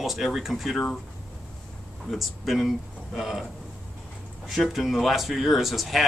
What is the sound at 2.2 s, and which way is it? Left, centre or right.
Speech, centre.